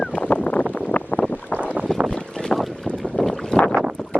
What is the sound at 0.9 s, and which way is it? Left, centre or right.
Boat, left.